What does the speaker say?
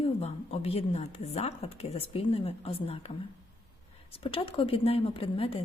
Вам об'єднати закладки за спільними ознаками. Спочатку об'єднаємо предмети.